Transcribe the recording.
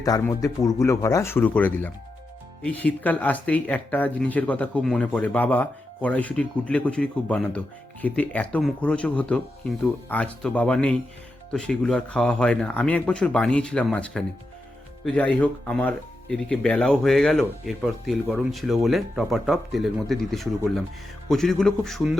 তার মধ্যে পুরগুলো ভরা শুরু করে দিলাম। এই শীতকাল আসতেই একটা জিনিসের কথা খুব মনে পড়ে, বাবা কড়াইশুটির কুটলে কচুরি খুব বানাতো, খেতে এত মুখরোচক হতো, কিন্তু আজ তো বাবা নেই, তো সেগুলো আর খাওয়া হয় না। আমি এক বছর বানিয়েছিলাম মাঝখানে। তো যাই হোক, আমার এদিকে বেলাও হয়ে গেল। এরপর তেল গরম ছিল বলে টপাটপ তেলের মধ্যে দিতে শুরু করলাম। কচুরিগুলো খুব সুন্দর।